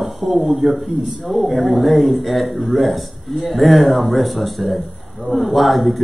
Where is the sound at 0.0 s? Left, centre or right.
Centre.